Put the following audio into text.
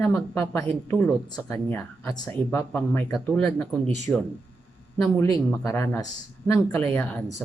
Na magpapahintulot sa kanya at sa iba pang may katulad na kondisyon na muling makaranas ng kalayaan sa.